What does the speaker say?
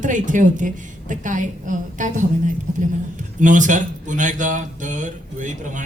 इथे होते, तर काय भावना आहेत आपल्या मनात? नमस्कार. पुन्हा एकदा दरवेळीप्रमाणे.